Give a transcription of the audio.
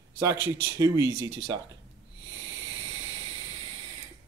It's actually too easy to suck.